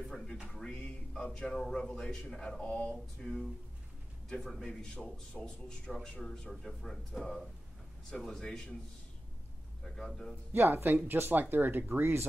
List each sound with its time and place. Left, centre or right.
0.7 s a man's voice: centre
2.6 s a sound: centre
3.2 s a man's voice: centre
9.8 s speech: centre
10.5 s speech: right